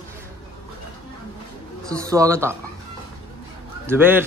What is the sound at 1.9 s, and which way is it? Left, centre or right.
Speech, centre.